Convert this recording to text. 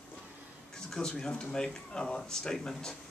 Because of course we have to make our statement.